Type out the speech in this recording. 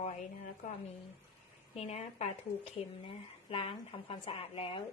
อยนะแล้วก็มี นี่นะปลาทูเค็มนะล้างทำความสะอาดแล้ว